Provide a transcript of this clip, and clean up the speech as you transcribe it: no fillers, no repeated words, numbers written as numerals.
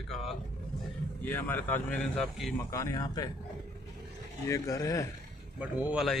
का हाल। ये हमारे ताज मोहिउद्दीन साहब की मकान यहाँ पे, ये घर है, बट वो वाला।